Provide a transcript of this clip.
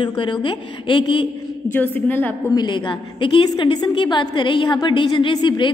करोगे, एक ही जो सिग्नल आपको मिलेगा। लेकिन इस कंडीशन की बात करें, यहाँ पर डीजनरेसी ब्रेक।